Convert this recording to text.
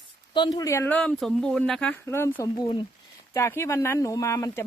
ต้นทุเรียนเริ่มสมบูรณ์นะคะ เริ่มสมบูรณ์ จากที่วันนั้นหนูมามันจะ